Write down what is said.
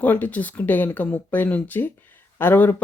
Quality చూసుకుంటే కనుక 30 నుంచి 60 రూపాయలు.